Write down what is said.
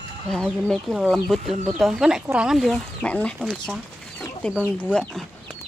Bayem iki lembut-lembut to. Engko nek kurangan yo mek neh, pemirsa. Timbang buak.